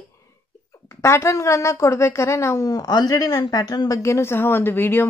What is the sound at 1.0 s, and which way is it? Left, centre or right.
A woman's voice, left.